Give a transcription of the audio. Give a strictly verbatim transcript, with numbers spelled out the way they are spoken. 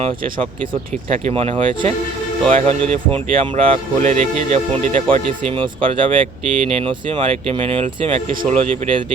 হয়েছে সব কিছু ঠিকঠাকই মনে হয়েছে। তো এখন যদি ফোনটি আমরা খুলে দেখি যে ফোনটিতে কয়টি সিম ইউজ করা যাবে, একটি ন্যানো সিম আর একটি ম্যানুয়াল সিম, একটি ষোলো জিবির এসডি।